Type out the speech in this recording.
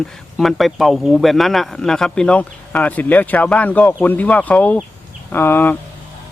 มันไปเป่าหูแบบนั้นนะครับ พี่น้องเสร็จแล้วชาวบ้านก็คนที่ว่าเขา